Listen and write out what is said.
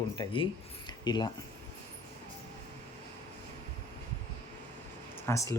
ఉంటాయి. ఇలా అసలు.